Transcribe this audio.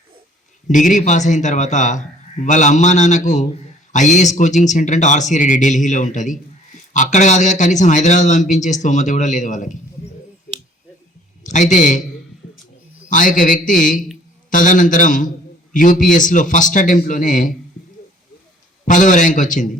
Degree pass అయిన తర్వాత వాళ్ళ అమ్మా నాన్నకు IAS coaching centre అంటే ఆర్సీ రెడ్డి ఢిల్లీలో ఉంటుంది. అక్కడ కాదుగా కనీసం హైదరాబాద్ పంపించే స్తోమత కూడా లేదు వాళ్ళకి. అయితే ఆ యొక్క వ్యక్తి తదనంతరం యూపీఎస్లో ఫస్ట్ అటెంప్ట్లోనే 10వ ర్యాంక్ వచ్చింది.